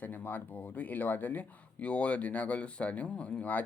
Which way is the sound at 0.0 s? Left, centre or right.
Left.